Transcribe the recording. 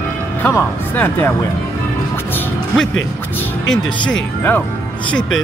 Come on, snap that whip. Whip it into shape. No. Shape it.